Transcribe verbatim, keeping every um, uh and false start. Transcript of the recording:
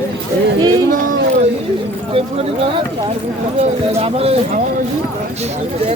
এই। টেম্পোরারি। রাবারের হাওয়া বেশি।